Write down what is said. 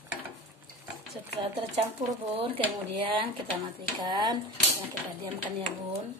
Setelah tercampur Bun, kemudian kita matikan dan kita diamkan ya Bun.